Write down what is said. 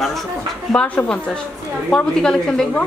1250। পরবর্তী কালেকশন দেখবো।